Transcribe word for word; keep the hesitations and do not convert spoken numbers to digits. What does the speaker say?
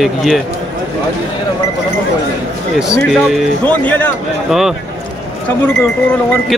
एक ये इसके हाँ।